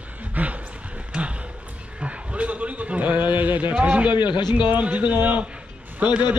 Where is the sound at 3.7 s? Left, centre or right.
Right.